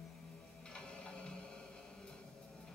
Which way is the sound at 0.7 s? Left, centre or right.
Centre.